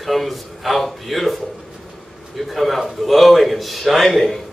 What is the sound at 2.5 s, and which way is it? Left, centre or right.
A man's voice, centre.